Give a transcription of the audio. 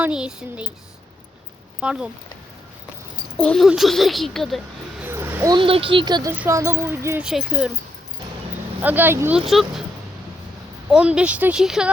Saniyesindeyiz. Pardon. 10. Dakikada. 10 dakikadır şu anda bu videoyu çekiyorum. Aga, YouTube 15 dakika.